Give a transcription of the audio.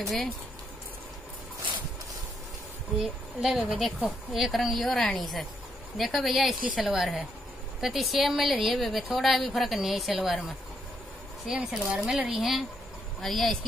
बेबे। ये ले बेबे देखो, एक रंग यो रानी सै। देखो भैया, इसकी सलवार है, कति सेम मिल रही है बेबे, थोड़ा भी फर्क नहीं है इस सलवार में, सेम सलवार मिल रही है। और या इसकी